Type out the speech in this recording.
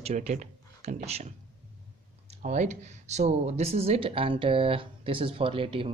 Saturated condition. All right, so this is it, and this is for relative.